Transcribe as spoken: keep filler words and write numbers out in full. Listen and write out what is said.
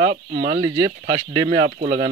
आप मान लीजिए फर्स्ट डे में आपको लगाना।